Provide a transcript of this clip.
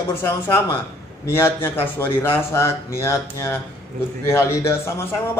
Bersama-sama. Niatnya Kaswadi Razak, niatnya Lutfi Halida, sama-sama.